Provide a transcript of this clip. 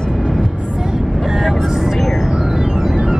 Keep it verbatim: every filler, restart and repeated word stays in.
That was clear.